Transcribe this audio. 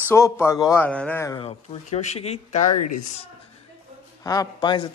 Sopa agora, né, meu? Porque eu cheguei tarde. Rapaz, eu